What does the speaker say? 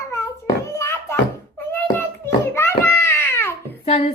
Sen de.